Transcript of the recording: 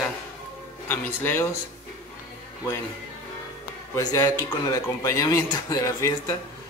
A mis Leos. Bueno, pues ya aquí con el acompañamiento de la fiesta.